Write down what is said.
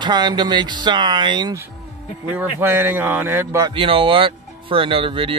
Time to make signs. We were planning on it, but you know what? For another video.